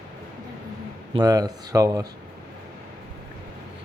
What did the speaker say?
ব্যাস, সাবাস।